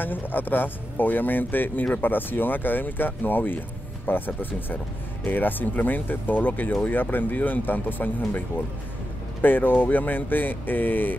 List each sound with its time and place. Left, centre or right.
0.0 s speech: left